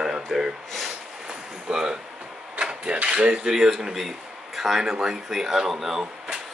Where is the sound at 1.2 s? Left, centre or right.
Centre.